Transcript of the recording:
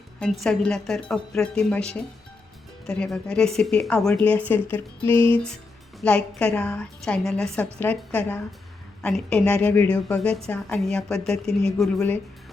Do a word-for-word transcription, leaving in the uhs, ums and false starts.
आणि चवीला तर अप्रतिम असे. तर हे बघा, रेसिपी आवडली असेल तर प्लीज लाईक करा, चॅनलला सबस्क्राईब करा आणि येणाऱ्या व्हिडिओ बघत जा. आणि या पद्धतीने हे गुलगुले.